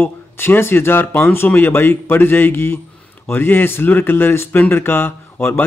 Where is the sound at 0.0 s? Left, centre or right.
Left.